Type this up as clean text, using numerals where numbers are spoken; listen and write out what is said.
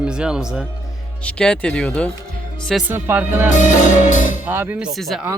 Yanımıza şikayet ediyordu. Sesin farkına abimiz size.